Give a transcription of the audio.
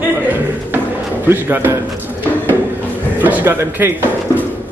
Felicia got that. Felicia got them cake.